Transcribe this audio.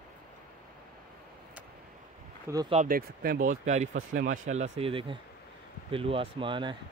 तो दोस्तों आप देख सकते हैं बहुत प्यारी फसलें माशाल्लाह से। ये देखें ब्लू आसमान है।